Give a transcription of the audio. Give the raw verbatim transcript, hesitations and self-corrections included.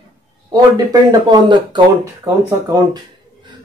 वो depend upon the count, कौन सा काउंट।